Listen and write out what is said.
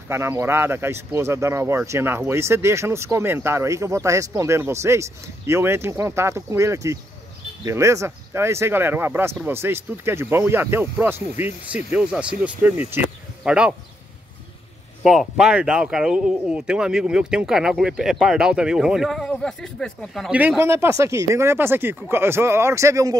Com a namorada, com a esposa dando uma voltinha na rua aí, você deixa nos comentários aí que eu vou estar respondendo vocês e eu entro em contato com ele aqui. Beleza? Então é isso aí, galera. Um abraço pra vocês, tudo que é de bom e até o próximo vídeo, se Deus assim nos permitir. Pardal? Pô, Pardal, cara. Tem um amigo meu que tem um canal, é Pardal também, o Rony. Eu assisto de vez em quando o canal De vez em quando passa aqui, de vez em quando passa aqui. A hora que você vê um